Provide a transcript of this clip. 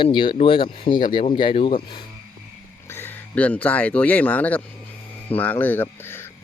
กันเยอะด้วยครับนี่ครับเดี๋ยวผมจะให้ดูครับ เดือนทรายตัวใหญ่มากนะครับ มากเลยครับ